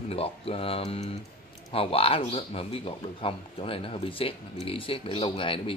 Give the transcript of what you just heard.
Mình gọt hoa quả luôn đó mà không biết gọt được không. Chỗ này nó hơi bị sét, bị gỉ sét để lâu ngày nó bị.